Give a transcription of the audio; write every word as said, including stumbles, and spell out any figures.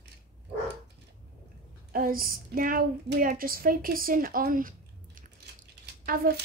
As now we are just focusing on other.